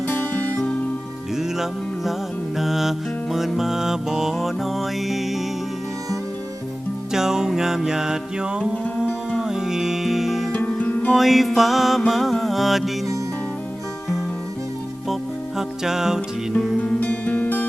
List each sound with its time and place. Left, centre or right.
0.1 s music: left
2.6 s music: centre
7.1 s music: centre
10.5 s music: left
11.1 s music: centre
15.1 s music: centre
16.8 s music: left